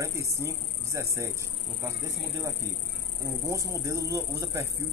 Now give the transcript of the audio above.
45 17, no caso desse modelo aqui. Alguns modelos usa perfil.